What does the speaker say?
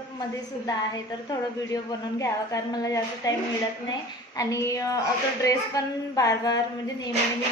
मध्ये सुद्धा आहे, तर थोडं व्हिडिओ बनवून घ्यावा, कारण मला जास्त टाईम मिळत नाही आणि असं ड्रेस पण बार बार म्हणजे नेहमी नेहमी.